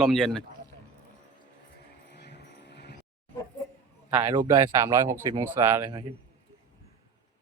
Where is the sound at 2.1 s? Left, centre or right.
Left.